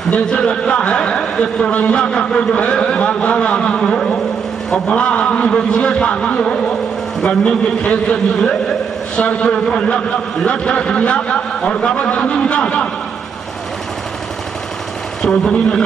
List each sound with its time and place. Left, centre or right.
0.1 s a man's voice: centre
7.8 s a man's voice: left
15.2 s speech: centre